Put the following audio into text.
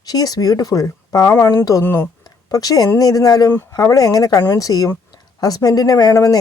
She is beautiful. പാവമാണെന്ന് തോന്നുന്നു. പക്ഷേ എന്നിരുന്നാലും അവളെ എങ്ങനെ കൺവിൻസ് ചെയ്യും? ഹസ്ബൻഡിനെ വേണമെന്ന്.